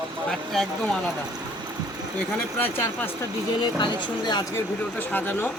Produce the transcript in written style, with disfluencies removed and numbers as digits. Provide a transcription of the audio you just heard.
পাটটা একদম আলাদা। তো এখানে প্রায় 4-5টা ডিজাইনের কালেকশন দিয়ে আজকের ভিডিওটা সাজানো।